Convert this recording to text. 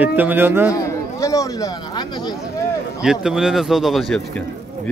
7 milliondan? Kelaveringlar, hamma kelsin. 7 milliondan savdo qilishyapti ekan.